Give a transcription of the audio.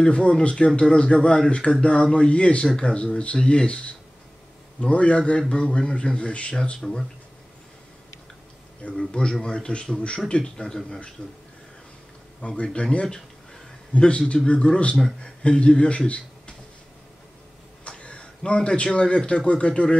Телефону с кем-то разговариваешь, когда оно есть, оказывается, есть. Но я, говорит, был вынужден защищаться, вот. Я говорю: боже мой, это что, вы шутите надо мной, что ли? Он говорит: да нет, если тебе грустно, иди вешайся. Ну, он-то человек такой, который